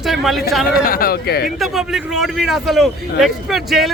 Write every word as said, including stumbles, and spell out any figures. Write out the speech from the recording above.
Time మళ్ళీ చాలా okay. ఇంత పబ్లిక్ రోడ్ మీద అసలు ఎక్స్పెక్ట్ చేయలేదు.